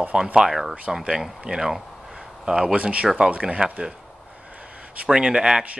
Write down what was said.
On fire or something, you know. I wasn't sure if I was going to have to spring into action.